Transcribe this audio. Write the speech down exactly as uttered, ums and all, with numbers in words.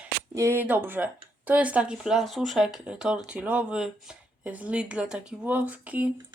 Yy, Dobrze, to jest taki placuszek tortillowy z Lidla, taki włoski.